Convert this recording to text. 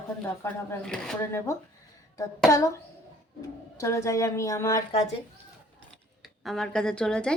যখন দরকার হবে আমি বের করে নেব। তো চলো চলে যাই আমি আমার কাজে চলে যাই।